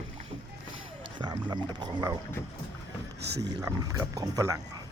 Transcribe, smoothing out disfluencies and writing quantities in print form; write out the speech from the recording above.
สามลำกับของเรา สี่ลำกับของฝรั่ง